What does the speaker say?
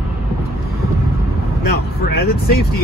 Now, for added safety,